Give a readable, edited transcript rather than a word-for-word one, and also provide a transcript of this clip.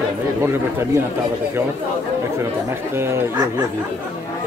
Morgen wordt hij meer dan 80 jaar. Ik vind dat hem echt heel, heel goed is.